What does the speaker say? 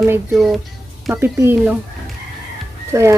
Medyo mapipino. So, ayan.